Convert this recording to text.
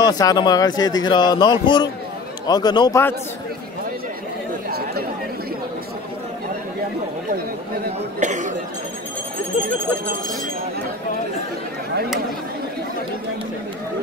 4 number अगाडि छ यतिखेर नवलपुर, अङ्क 9-5।